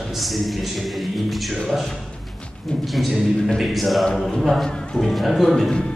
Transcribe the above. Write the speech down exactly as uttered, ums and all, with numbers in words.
İstedikleri şeyleri yiyip içiyorlar. Kimsenin birbirine pek bir zararı olduğunu ben bugüne kadar görmedim.